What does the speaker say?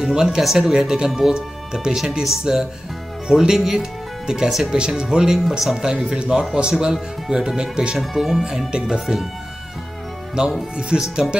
In one cassette we have taken both, the patient is holding it, the cassette patient is holding, but sometimes if it is not possible, we have to make patient prone and take the film. Now if you compare